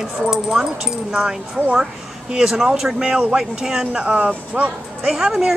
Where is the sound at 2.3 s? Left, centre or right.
Centre; by 4.7 s right.